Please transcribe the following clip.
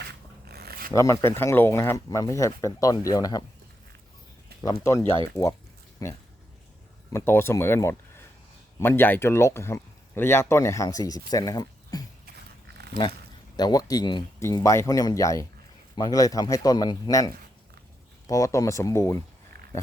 แล้วมันเป็นทั้งโรงนะครับ มันไม่ใช่เป็นต้นเดียวนะครับ ลำต้นใหญ่อวบเนี่ย มันโตเสมอกันหมด มันใหญ่จนรกครับ ระยะต้นเนี่ยห่าง 40 เซนนะครับ นะแต่ว่ากิ่งใบเขาเนี่ยมันใหญ่ มันก็เลยทำให้ต้นมันแน่น เพราะว่าต้นมันสมบูรณ์